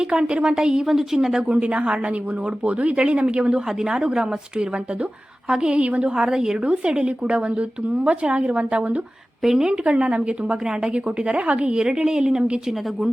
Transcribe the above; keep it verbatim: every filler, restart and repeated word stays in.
ಕಾಣ್ತಿರುವಂತಹ ಈ ಒಂದು ಚಿನ್ನದ ಗುಂಡಿನ ಹಾರನ ನೀವು ನೋಡಬಹುದು. ಇದರಲ್ಲಿ ನಮಗೆ ಒಂದು ಹದಿನಾರು ಗ್ರಾಮ್ ಅಷ್ಟು ಇರುವಂತದ್ದು. ಹಾಗೆ ಈ ಒಂದು ಹಾರದ ಎರಡೂ ಸೈಡಲ್ಲಿ ಕೂಡ ಒಂದು ತುಂಬಾ ಚೆನ್ನಾಗಿರುವಂತಹ ಒಂದು ಪೆಂಡೆಂಟ್ಗಳನ್ನ ನಮಗೆ ತುಂಬಾ ಗ್ರ್ಯಾಂಡ್ ಆಗಿ ಕೊಟ್ಟಿದ್ದಾರೆ. ಹಾಗೆ ಎರಡೆಳೆಯಲ್ಲಿ ನಮಗೆ ಚಿನ್ನದ ಗುಂಡು.